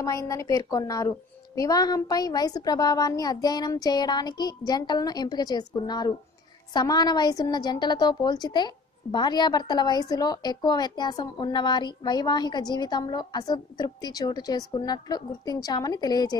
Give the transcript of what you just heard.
అయిందని పేర్కొన్నారు. వివాహంపై వయసు ప్రభావాన్ని అధ్యయనం చేయడానికి జంటలను ఎంపిక చేసుకున్నారు. సమాన వయసున్న జంటలతో పోల్చితే భార్యాభర్తల వయసులో ఎక్కువ వ్యత్యాసం ఉన్నవారి వైవాహిక జీవితంలో అసంతృప్తి చోటు చేసుకున్నట్లు గుర్తించామని తెలియజేశారు.